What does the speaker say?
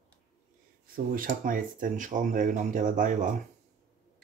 So, ich habe mal jetzt den Schraubendreher genommen, der dabei war.